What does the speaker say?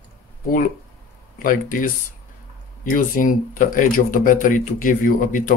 Pull like this, using the edge of the battery to give you a bit